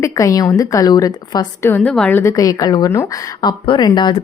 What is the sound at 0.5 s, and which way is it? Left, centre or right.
Speech, left.